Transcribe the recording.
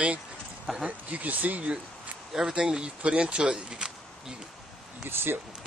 You can see everything that you've put into it. You can see it.